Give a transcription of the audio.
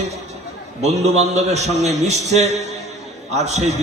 বন্ধু বান্ধবের সঙ্গে মিশছে, আর সেই।